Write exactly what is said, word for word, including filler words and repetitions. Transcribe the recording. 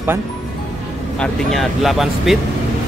Artinya delapan speed.